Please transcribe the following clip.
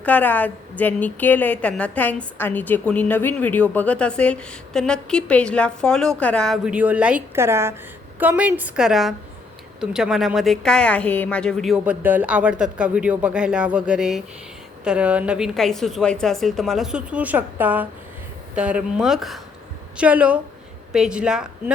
करा. ज्यांनी केलं आहे त्यांना thanks आणि जे कोणी नवीन व्हिडिओ बघत असेल तर नक्की पेजला फॉलो करा, व्हिडिओ लाईक करा, कमेंट्स करा. तुमच्या मनामध्ये काय आहे माझ्या व्हिडिओबद्दल, आवडतात का व्हिडिओ बघायला वगैरे, तर नवीन काही सुचवायचं असेल तर मला सुचवू शकता. तर मग चलो पेजला.